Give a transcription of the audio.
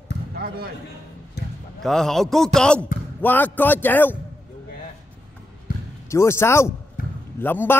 Cơ hội cuối cùng qua co chèo. Chưa sao. Lâm Ba.